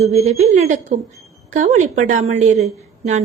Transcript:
விரைவில் நடக்கும். கவலைப்படாமல் இரு. நான்.